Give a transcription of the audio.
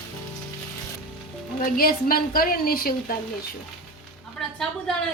હવે ગેસ બંધ કરીને નીચે ઉતારી લઈશું. આપણા સાબુદાણા.